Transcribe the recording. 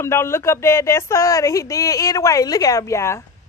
Don't look up there at that sun, and he did anyway. Look at him, y'all.